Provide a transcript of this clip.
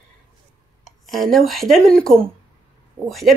أنا وحده منكم، وحده.